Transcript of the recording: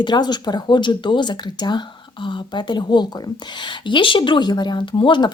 Відразу ж переходжу до закриття петель голкою. Є ще другий варіант. Можна